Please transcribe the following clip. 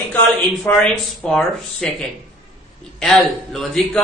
Logical inference per second. L, logical.